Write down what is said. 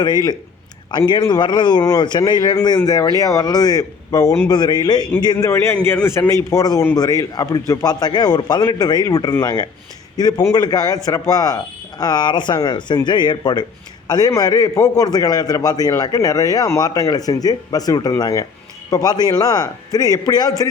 ரயில் அங்கேருந்து வர்றது சென்னையிலேருந்து இந்த வழியாக வர்றது இப்போ 9 ரயில், இங்கே இந்த வழியாக இங்கேருந்து சென்னைக்கு போகிறது 9 ரயில். அப்படி பார்த்தாக்க ஒரு 18 ரயில் விட்டுருந்தாங்க. இது பொங்கலுக்காக சிறப்பாக அரசாங்கம் செஞ்ச ஏற்பாடு. அதே மாதிரி போக்குவரத்து கழகத்தில் பார்த்தீங்கன்னாக்கா நிறையா மாற்றங்களை செஞ்சு பஸ்ஸு விட்டுருந்தாங்க. இப்போ பார்த்தீங்கன்னா எப்படியாவது.